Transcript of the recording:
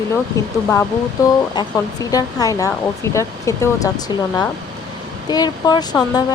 কিন্তু বাবু তো এখন ফিডার খায় না, ও ফিডার খেতেও চাচ্ছিল না। তো এরপর সন্ধ্যাবেলা।